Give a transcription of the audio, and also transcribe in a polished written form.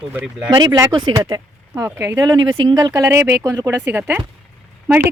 ಬರೀ ಬ್ಲ್ಯಾಕ್. ಬರೀ ಬ್ಲ್ಯಾಕು ಸಿಗುತ್ತೆ. ಓಕೆ, ಇದರಲ್ಲೂ ನೀವು ಸಿಂಗಲ್ ಕಲರೇ ಬೇಕು ಅಂದ್ರೂ ಕೂಡ ಸಿಗುತ್ತೆ. ಮಲ್ಟಿ.